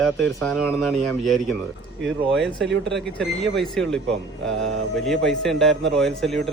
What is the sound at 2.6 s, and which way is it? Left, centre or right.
Speech, right.